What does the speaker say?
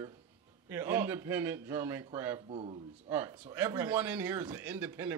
Yeah, independent German craft breweries. All right, so everyone in here is an independent.